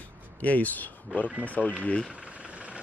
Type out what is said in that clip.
E é isso, bora começar o dia aí.